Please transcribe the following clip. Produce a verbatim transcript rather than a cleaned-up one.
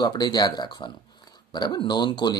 આપણે યાદ રાખવાનું, બરાબર? નોન.